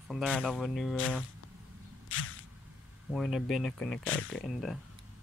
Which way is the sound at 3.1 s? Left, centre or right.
Centre.